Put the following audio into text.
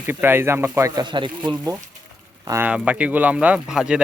একটি প্রাইসে আমরা কয়েকটা শাড়ি খুলবো, বাকিগুলো আমরা ভাজে।